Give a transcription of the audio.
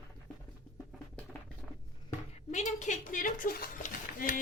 Benim keklerim çok